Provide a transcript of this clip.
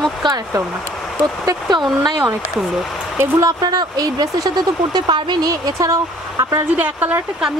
চমৎকার একটা ওড়না, প্রত্যেকটা ওড়নাই অনেক সুন্দর। এগুলো আপনারা এই ড্রেসের সাথে তো পরতে পারবেনই, এছাড়াও আপনারা যদি এক কালার একটা কামিজ।